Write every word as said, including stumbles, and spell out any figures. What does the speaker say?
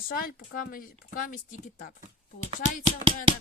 Жаль, поки ми, поки ми тільки так. Получається в мене.